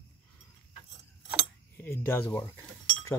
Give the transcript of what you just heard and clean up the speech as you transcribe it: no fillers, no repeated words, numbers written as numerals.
It does work.